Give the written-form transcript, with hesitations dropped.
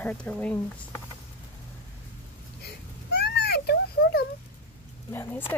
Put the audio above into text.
Hurt their wings. Mama, don't hold them. Man, these guys.